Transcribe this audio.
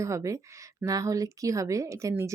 হবে, না হলে কি হবে এটা নিজে।